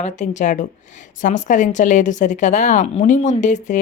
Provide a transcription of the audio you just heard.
ప్రవర్తించాడు. సంస్కరించలేదు సరికదా ముని ముందే.